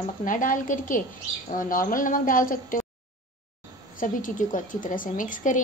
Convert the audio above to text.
नमक ना डाल करके नॉर्मल नमक डाल सकते हो। सभी चीज़ों को अच्छी तरह से मिक्स करें।